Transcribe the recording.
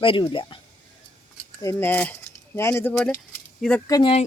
വരില്ല. പിന്നെ ഞാനിതുപോലെ ഇതൊക്കെ ഞാൻ